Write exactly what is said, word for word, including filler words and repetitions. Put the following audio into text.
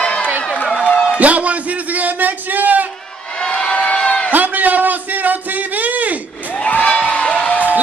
Thank you, Mama. Y'all want to see this again next year? How many of y'all want to see it on T V?